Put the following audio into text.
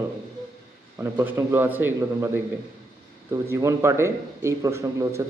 মানে প্রশ্নগুলো আছে, এগুলো তোমরা দেখবে। তো জীবন পাঠে এই প্রশ্নগুলো হচ্ছে।